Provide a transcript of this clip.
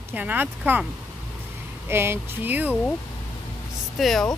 cannot come and you still.